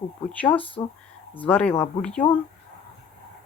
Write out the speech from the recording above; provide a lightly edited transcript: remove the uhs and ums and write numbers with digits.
Купу часу, зварила бульйон.